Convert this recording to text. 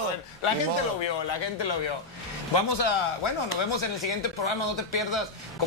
La gente lo vio, la gente lo vio. Bueno, nos vemos en el siguiente programa, no te pierdas.